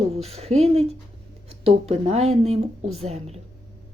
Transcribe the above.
Схилить, втовпинає ним у землю.